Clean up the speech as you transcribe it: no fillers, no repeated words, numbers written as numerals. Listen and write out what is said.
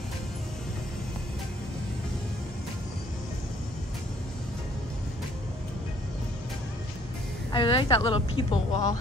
I really like that little people wall.